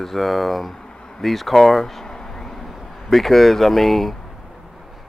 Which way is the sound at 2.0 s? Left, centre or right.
Centre.